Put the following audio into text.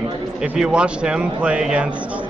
If you watched him play against